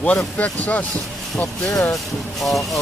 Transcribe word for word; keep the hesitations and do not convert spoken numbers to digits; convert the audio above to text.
What affects us up there uh,